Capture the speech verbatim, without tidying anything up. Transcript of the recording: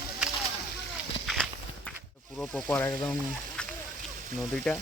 পুরো প্রপার একদম নদীটা।